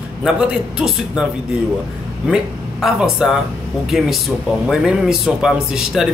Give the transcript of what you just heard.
N ap rantre touswit nan videyo a. Men avan sa, ou gen misyon pa w. Mwen menm misyon pa m se chita.